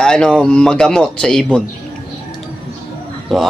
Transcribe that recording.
Ano magamot sa ibon. So,